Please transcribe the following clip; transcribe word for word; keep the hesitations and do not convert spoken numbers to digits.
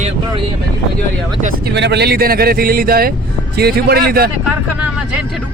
એક કરોડ જઈએ પછી જો રહ્યા. વચ્ચે સચિનભાઈને આપણે લઈ લીધા, એના ઘરેથી લઈ લીધા છે, ચીરેથી ઉપાડી લીધા. કારખાનામાં જઈને.